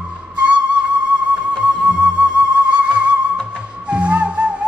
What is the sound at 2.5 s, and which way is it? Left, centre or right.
Music, right.